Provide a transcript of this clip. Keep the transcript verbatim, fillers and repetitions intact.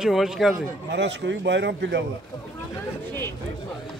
Hoş geldin. Maraş Köyü bayram pilavı.